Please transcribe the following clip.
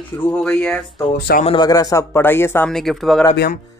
शुरू हो गई है, तो सामान वगैरह सब पड़ा ही है सामने, गिफ्ट वगैरह भी हम।